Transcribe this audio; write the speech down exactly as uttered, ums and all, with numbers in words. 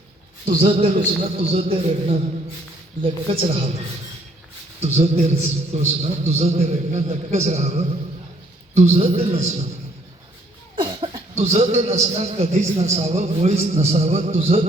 तुझं ते रुसणं, तुझं ते रडणं लटकच राहावं. तुझं ते रुसणं, तुझं ते रडणं लटकच राहावं. तुझं ते नसणं, तुझं ते नसणं कधीच नसावं, मुळीच नसावं तुझं.